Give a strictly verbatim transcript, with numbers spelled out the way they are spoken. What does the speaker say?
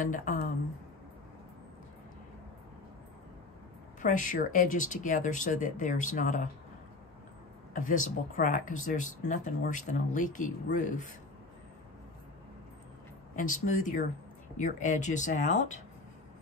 And um, press your edges together so that there's not a, a visible crack, 'cause there's nothing worse than a leaky roof. And smooth your, your edges out.